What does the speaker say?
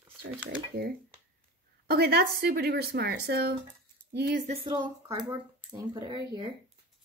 Starts right here. Okay, that's super duper smart. So you use this little cardboard thing, put it right here.